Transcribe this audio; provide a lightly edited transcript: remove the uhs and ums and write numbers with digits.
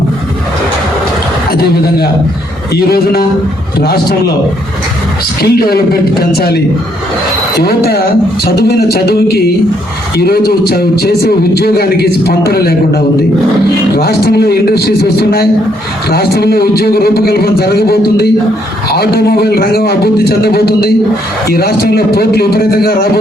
అదేవిధంగా ఈ రోజున రాష్ట్రంలో స్కిల్ డెవలప్మెంట్ పెంచాలి. యువత చదివిన చదువుకి ఈరోజు చేసే ఉద్యోగానికి స్పందన లేకుండా ఉంది. రాష్ట్రంలో ఇండస్ట్రీస్ వస్తున్నాయి, రాష్ట్రంలో ఉద్యోగ రూపకల్పన జరగబోతుంది, ఆటోమొబైల్ రంగం అభివృద్ధి చెందబోతుంది, ఈ రాష్ట్రంలో పోర్టులు విపరీతంగా రాబోతుంది.